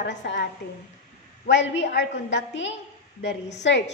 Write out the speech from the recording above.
Para sa atin while we are conducting the research.